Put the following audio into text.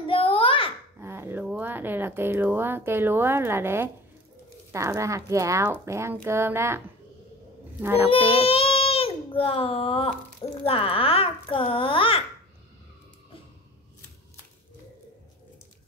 Lúa. Lúa, đây là cây lúa. Cây lúa là để tạo ra hạt gạo để ăn cơm đó. Rồi đọc tiếp. Gõ gõ cửa.